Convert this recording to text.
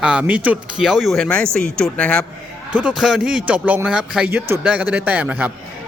มีจุดเขียวอยู่เห็นไหม4จุดนะครับ ทุกๆ turn ที่จบลงนะครับ ใครยึดจุดได้ก็จะได้แต้มนะครับ